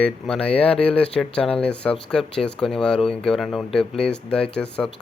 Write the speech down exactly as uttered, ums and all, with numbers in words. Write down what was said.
మన AR real estate ఛానల్ని subscribe చేసుకుని వారు ఇంకెవరైనా ఉంటే ప్లీజ్ దయచేసి సబ్స్క్రైబ్.